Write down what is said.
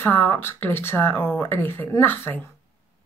Art, glitter or anything, nothing.